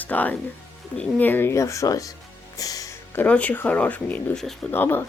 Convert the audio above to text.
Стайня. Ні, я в шоці. Коротше, хорош, мені дуже сподобалось.